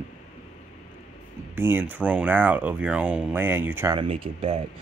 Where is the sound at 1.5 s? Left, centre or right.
Centre; by 4.6 s right.